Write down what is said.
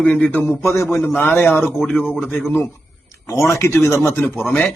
വേണ്ടിയിട്ട് 30.46 കോടി രൂപ കൊടുത്തേക്കുന്നു. ഓണക്കിറ്റ് വിതരണത്തിന് പുറമെ.